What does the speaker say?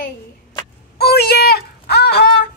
Oh yeah! Uh-huh!